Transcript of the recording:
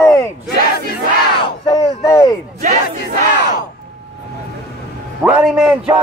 Name. Justice Howe. Say his name. Justice Howe. Running Man John.